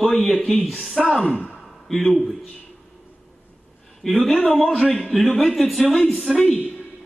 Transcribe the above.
Той, який сам любить. Людина може любити цілий світ.